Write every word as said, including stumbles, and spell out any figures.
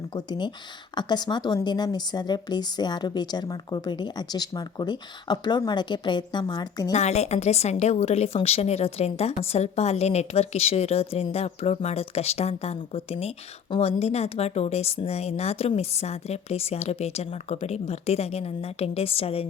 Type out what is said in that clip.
ಅನ್ಕೋತೀನಿ. ಅಕಸ್ಮಾತ್ ಒಂದಿನ ಮಿಸ್ ಆದರೆ ಪ್ಲೀಸ್ ಯಾರೂ ಬೇಜಾರು ಮಾಡ್ಕೋಬೇಡಿ, ಅಡ್ಜಸ್ಟ್ ಮಾಡ್ಕೊಳ್ಳಿ. ಅಪ್ಲೋಡ್ ಮಾಡೋಕ್ಕೆ ಪ್ರಯತ್ನ ಮಾಡ್ತೀನಿ. ನಾಳೆ ಅಂದರೆ ಸಂಡೇ ಊರಲ್ಲಿ ಫಂಕ್ಷನ್ ಇರೋದ್ರಿಂದ ಸ್ವಲ್ಪ ಅಲ್ಲಿ ನೆಟ್ವರ್ಕ್ ಇಶ್ಯೂ ಇರೋದ್ರಿಂದ ಅಪ್ಲೋಡ್ ಮಾಡೋದು ಕಷ್ಟ ಅಂತ ಅನ್ಕೋತೀನಿ. ಒಂದಿನ ಅಥವಾ ಟೂ ಡೇಸ್ ಏನಾದರೂ ಮಿಸ್ ಆದರೆ ಪ್ಲೀಸ್ ಯಾರೂ ಬೇಜಾರು ಮಾಡ್ಕೋಬೇಡಿ. ಬರ್ತಿದ್ದಾಗೆ ನನ್ನ ten days challenge.